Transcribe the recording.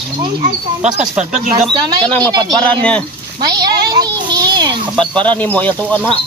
Paspas padpad Basta may kanang mapadparan niya. May anihin. Mapadparan nimo atuan ha.